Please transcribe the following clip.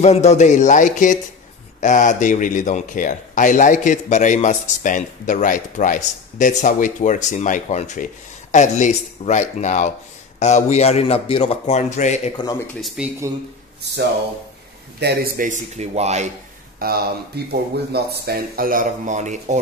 Even though they like it, they really don't care. I like it, but I must spend the right price. That's how it works in my country, at least right now. We are in a bit of a quandary, economically speaking, so that is basically why people will not spend a lot of money.